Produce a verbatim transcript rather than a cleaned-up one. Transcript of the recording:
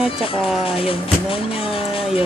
Tsaka yung ano niya, yung